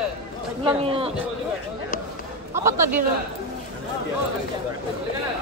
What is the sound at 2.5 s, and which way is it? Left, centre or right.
Speech, centre.